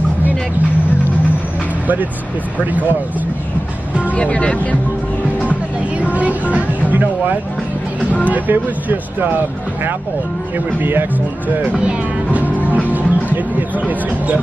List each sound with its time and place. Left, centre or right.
2.6 s speech: right
4.2 s speech: left
6.9 s speech: right
10.8 s speech: right
11.6 s speech: right